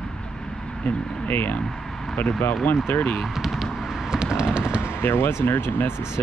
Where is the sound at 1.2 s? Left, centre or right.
Left.